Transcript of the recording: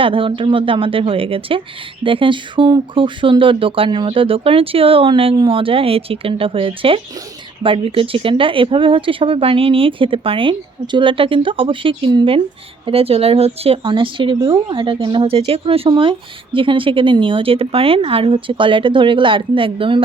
আধা ঘন্টার মধ্যে আমাদের হয়ে গেছে। দেখেন খুব সুন্দর দোকানের মতো, দোকানের চেয়েও অনেক মজা এই চিকেনটা হয়েছে, বারবিকিউ চিকেনটা। এভাবে হচ্ছে সবাই বানিয়ে নিয়ে খেতে পারেন। চুলাটা কিন্তু অবশ্যই কিনবেন। এটা চুলার হচ্ছে অনেস্ট রিভিউ। এটা কিন্তু হচ্ছে যে কোনো সময় যেখানে সেখানে নিয়েও যেতে পারেন। আর হচ্ছে কলাটা ধরে গেলে আর কিন্তু একদমই।